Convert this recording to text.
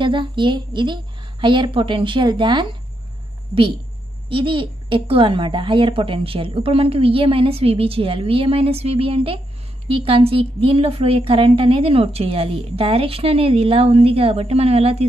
కదా ఏ, ఇది higher potential than B, ఇది ఎక్కువ అనమాట, హయ్యర్ పొటెన్షియల్. ఇప్పుడు మనకి VA minus VB చేయాలి. VA minus VB అంటే దీనిలో ఫ్లో అయ్యే కరెంట్ అనేది నోట్ చేయాలి. డైరెక్షన్ అనేది ఇలా ఉంది కాబట్టి మనం ఎలా